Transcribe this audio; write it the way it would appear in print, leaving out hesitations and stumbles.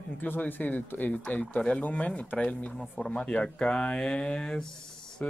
Incluso dice Editorial Lumen y trae el mismo formato. Y acá es.